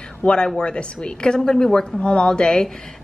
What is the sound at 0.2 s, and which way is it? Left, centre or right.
A woman's voice, left.